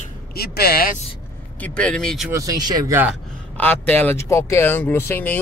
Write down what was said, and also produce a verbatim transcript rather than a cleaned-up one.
I P S, que permite você enxergar a tela de qualquer ângulo sem nenhum